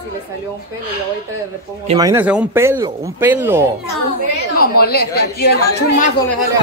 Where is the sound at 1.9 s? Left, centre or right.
Centre.